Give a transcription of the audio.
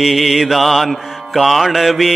தான் காணவே.